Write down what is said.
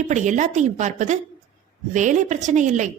இப்படி எல்லாத்தையும் பார்ப்பது? வேலை பிரச்சனை இல்லை.